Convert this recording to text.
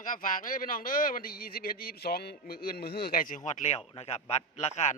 ครับ ฝากเด้อพี่น้องเด้อ วันที่ 21 22 มื้ออื่นมื้อฮือใกล้สิฮอดแล้วนะครับ บัตรราคา